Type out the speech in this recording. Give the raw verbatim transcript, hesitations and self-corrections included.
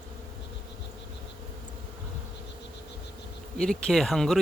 이렇게 한 그루.